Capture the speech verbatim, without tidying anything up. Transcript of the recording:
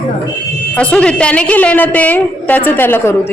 असू दे, त्याने केलंय ना ते, त्याचं त्याला करू दे.